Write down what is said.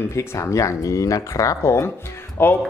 พริก 3 อย่างนี้นะครับผมโอ